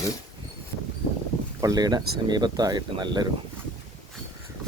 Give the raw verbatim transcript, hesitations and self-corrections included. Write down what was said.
പള്ളിയുടെ സമീപത്തായിട്ട് നല്ലൊരു.